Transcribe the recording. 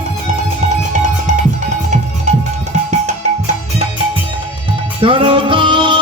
করো।